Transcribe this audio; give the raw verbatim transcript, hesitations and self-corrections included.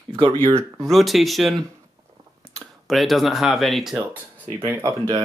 You've got your rotation, but it doesn't have any tilt. So you bring it up and down.